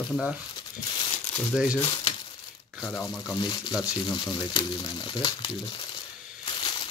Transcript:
Vandaag. Dat is deze. Ik ga de andere kant niet laten zien, want dan weten jullie mijn adres natuurlijk.